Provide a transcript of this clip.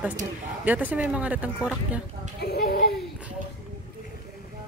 Di atasnya memang ada tengkoraknya.